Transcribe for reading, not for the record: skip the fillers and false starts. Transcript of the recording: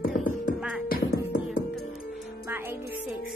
3. My age is 3. My age is 6.